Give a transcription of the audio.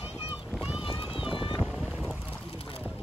これは走るぜ。